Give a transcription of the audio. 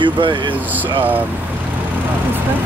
Cuba is.